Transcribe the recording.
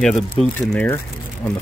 Yeah, the boot in there on the